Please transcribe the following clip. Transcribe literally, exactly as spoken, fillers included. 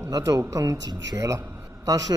那就更准确了。但是。